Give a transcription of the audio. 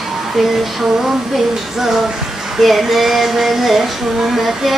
في الحب هزار، يا ما بلاش وما.